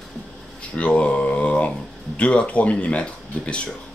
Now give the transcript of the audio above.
Sur 2 à 3 mm d'épaisseur.